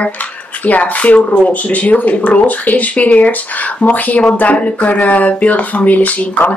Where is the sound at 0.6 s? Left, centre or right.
Left.